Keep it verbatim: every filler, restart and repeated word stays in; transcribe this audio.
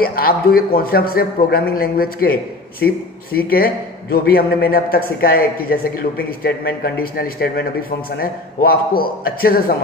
आप जो ये कॉन्सेप्ट है प्रोग्रामिंग लैंग्वेज के सी सी के जो भी हमने मैंने अब तक सिखाया है कि जैसे कि looping statement, conditional statement, अभी फंक्शन है, वो आपको अच्छे से समझ।